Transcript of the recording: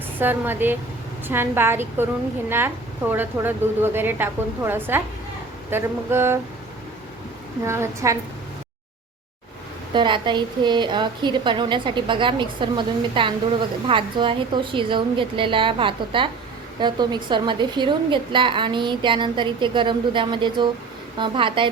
मिक्सरमध्ये छान बारीक करून घेणार, थोडं थोडं दूध वगैरे टाकून थोडासा. तर मग छान. तर आता इथे खीर बनवण्यासाठी बघा, मिक्सरमधून मी तांदूळ भात जो आहे तो शिजवून घेतलेला भात होता, तर तो मिक्सरमध्ये फिरवून घेतला आणि त्यानंतर इथे गरम दुधामध्ये जो भात आहे.